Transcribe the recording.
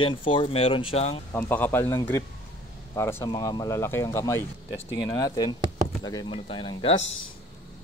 Gen 4, meron siyang pampakapal ng grip para sa mga malalaki ang kamay. Testingin na natin. Lagay muna tayo ng gas.